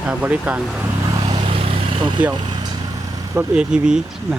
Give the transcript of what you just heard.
บริการ ท่องเที่ยว รถ ATV นะ